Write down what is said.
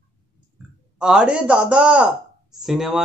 আরে দাদা, সিনেমা।